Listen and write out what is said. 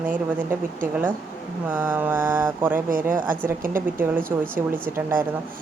120-ന്റെ ബിറ്റുകൾ കുറേ പേര് അജ്രക്കിന്റെ ബിറ്റുകൾ ചോദിച്ച് വിളിച്ചിട്ടുണ്ടായിരുന്നു.